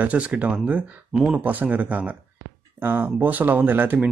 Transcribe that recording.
Judges கிட்ட வந்து 3 பசங்க இருக்காங்க. போசலா வந்து எல்லாத்தையும்.